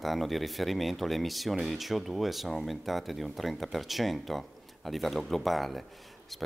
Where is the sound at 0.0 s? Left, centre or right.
Centre.